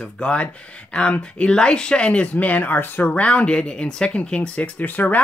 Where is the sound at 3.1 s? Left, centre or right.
Left.